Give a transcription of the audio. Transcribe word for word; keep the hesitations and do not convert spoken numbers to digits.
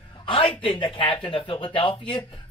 I've been the captain of Philadelphia.